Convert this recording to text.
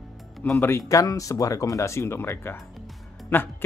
memberikan sebuah rekomendasi untuk mereka. Nah,